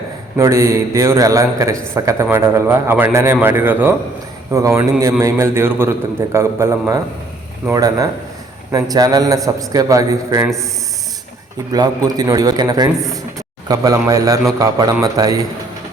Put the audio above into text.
ನೋಡಿ, ದೇವ್ರ ಅಲಂಕಾರ ಎಷ್ಟು ಸಖತ್ತ ಮಾಡೋರಲ್ವ? ಆ ಅಣ್ಣನೇ ಮಾಡಿರೋದು. ಇವಾಗ ಅಣ್ಣಂಗೆ ಮೈ ಮೇಲೆ ದೇವ್ರು ಬರುತ್ತಂತೆ ಕಬ್ಬಾಳಮ್ಮ. ನೋಡೋಣ. ನನ್ನ ಚಾನಲ್ನ ಸಬ್ಸ್ಕ್ರೈಬ್ ಆಗಿ ಫ್ರೆಂಡ್ಸ್. ಈ ಬ್ಲಾಗ್ ಪೂರ್ತಿ ನೋಡಿ, ಓಕೆನಾ ಫ್ರೆಂಡ್ಸ್? ಕಬ್ಬಾಳಮ್ಮ ಎಲ್ಲರನ್ನೂ ಕಾಪಾಡಮ್ಮ ತಾಯಿ.